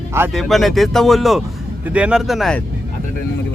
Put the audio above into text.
हा, ते पण आहे, तेच तर बोललो, ते देणार तर नाहीत. आता ट्रेनमध्ये.